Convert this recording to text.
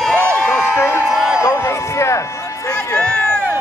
Go State, go ACS. Thank you.